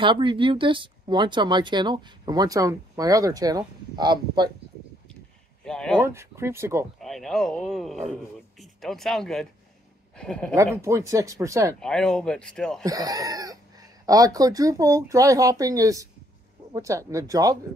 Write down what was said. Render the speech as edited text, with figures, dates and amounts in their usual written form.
Have reviewed this once on my channel and once on my other channel, but yeah, I know. Orange Creamsicle. I know. Ooh, don't sound good. 11.6%. I know, but still. Quadruple dry hopping is, what's that? Nigella?